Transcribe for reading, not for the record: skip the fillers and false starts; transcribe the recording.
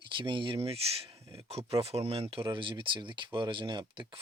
2023 Cupra Formentor aracı bitirdik. Bu aracı ne yaptık?